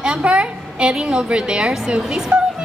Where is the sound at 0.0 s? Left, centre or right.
Centre.